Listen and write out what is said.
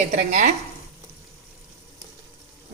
சேர்த்துறேங்க.